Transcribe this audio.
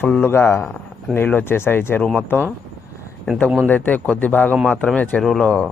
ఫుల్గా నీళ్ళు వచ్చేసాయి చెరువు మొత్తం. ఇంతకుముందు అయితే కొద్ది భాగం మాత్రమే చెరువులో.